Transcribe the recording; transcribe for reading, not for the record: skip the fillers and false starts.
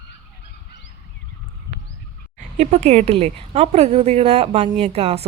ഇപ്പോൾ കേട്ടില്ലേ ആ പ്രകൃതിയുടെ ഭംഗിയൊക്കെ.